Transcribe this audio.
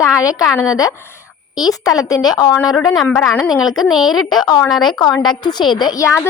താഴെ കാണുന്നത് ഈ സ്ഥലത്തിന്റെ ഓണറുടെ നമ്പറാണ്. നിങ്ങൾക്ക് നേരിട്ട് ഓണറെ കോൺടാക്റ്റ് ചെയ്ത് യാതൊരു